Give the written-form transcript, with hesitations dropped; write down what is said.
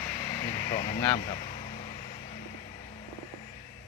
นี่ช่องงามๆครับ